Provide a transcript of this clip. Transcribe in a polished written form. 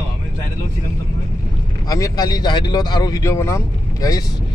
আমি কালি জাহিদুলত আৰু ভিডিঅ' বনাম গাইছ।